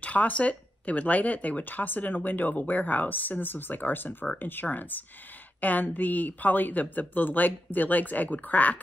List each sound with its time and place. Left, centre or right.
0.0 s speech: left